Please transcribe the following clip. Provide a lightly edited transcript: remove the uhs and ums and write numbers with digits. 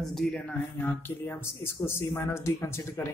D लेना है। यहाँ के लिए हम इसको c minus D consider करेंगे।